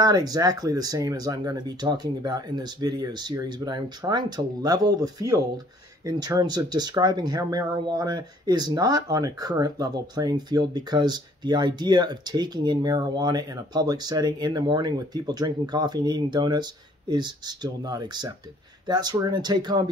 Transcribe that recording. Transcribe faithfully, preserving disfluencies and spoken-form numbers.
Not exactly the same as I'm gonna be talking about in this video series, but I'm trying to level the field in terms of describing how marijuana is not on a current level playing field, because the idea of taking in marijuana in a public setting in the morning with people drinking coffee and eating donuts is still not accepted. That's what we're gonna take on.